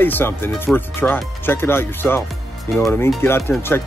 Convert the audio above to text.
You something, it's worth a try. Check it out yourself. You know what I mean? Get out there and check.